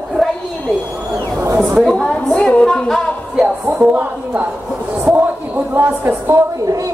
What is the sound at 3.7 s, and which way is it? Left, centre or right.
Speech, right.